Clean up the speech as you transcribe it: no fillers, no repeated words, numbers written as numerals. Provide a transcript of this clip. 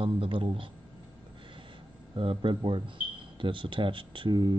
On the little breadboard that's attached to